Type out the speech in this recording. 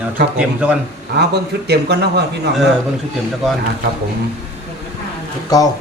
เอาชุดเต็มซะก่อน เอาเบิ่งชุดเต็มก่อนเนาะพ่อพี่น้อง เออ เบิ่งชุดเต็มซะก่อน ครับผม ชุดเก่า